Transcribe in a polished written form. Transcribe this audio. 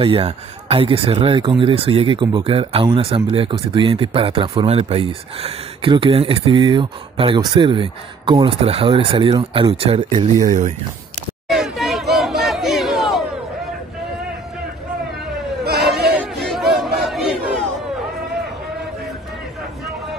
Ya, hay que cerrar el Congreso y hay que convocar a una asamblea constituyente para transformar el país. Quiero que vean este video para que observen cómo los trabajadores salieron a luchar el día de hoy. Valiente y combativo. Valiente y combativo.